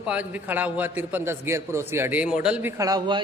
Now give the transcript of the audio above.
5 भी खड़ा हुआ, 5310 gear pro CRDI model भी खड़ा हुआ।